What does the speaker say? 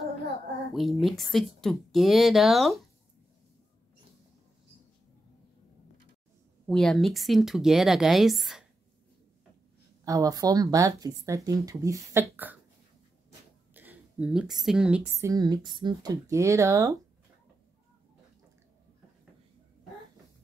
We mix it together. We are mixing together, guys. Our foam bath is starting to be thick. Mixing, mixing, mixing together.